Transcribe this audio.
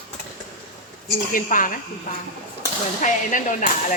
มึงกินปลาไหมกินปลาเหมือนใครไอ้นั่นโดนด่าอะไร